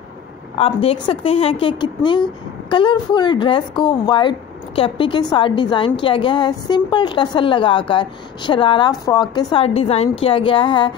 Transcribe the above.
आप देख सकते हैं कि कितने कलरफुल ड्रेस को वाइट कैप्री के साथ डिज़ाइन किया गया है। सिंपल टसल लगाकर शरारा फ्रॉक के साथ डिज़ाइन किया गया है।